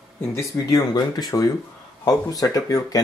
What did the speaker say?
In this video I'm going to show you how to set up your